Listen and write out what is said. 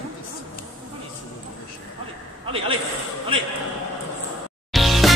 Ale, ale, ale.